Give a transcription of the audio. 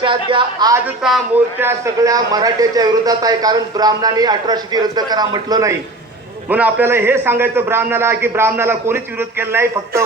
लक्षात घ्या, आजचा मोर्चा सगळ्या मराठ्याच्या विरोधात आहे, कारण ब्राह्मणांनी अट्रॉसिटी रद्द करा म्हटलं नाही. म्हणून आपल्याला हे सांगायचं ब्राह्मणाला की ब्राह्मणाला कोणीच विरोध केला नाही, फक्त.